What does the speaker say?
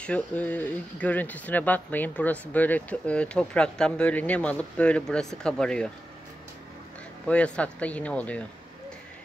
Şu görüntüsüne bakmayın. Burası böyle topraktan böyle nem alıp böyle burası kabarıyor. Boyasak da yine oluyor.